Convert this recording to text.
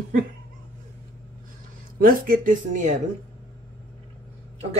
Let's get this in the oven. I've got